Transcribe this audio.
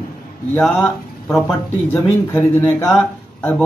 या प्रॉपर्टी जमीन खरीदने का।